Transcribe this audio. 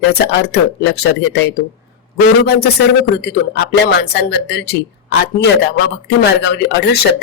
याचा अर्थ लक्षात घेता येतो. गोरोबांच्या सर्व कृतीतून आपल्या माणसांबद्दलची आत्मीयता व भक्ती मार्गावरील अढळ श्रद्धा.